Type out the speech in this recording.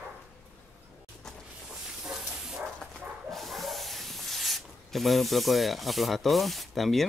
Voy a poner un poco de afloja todo también.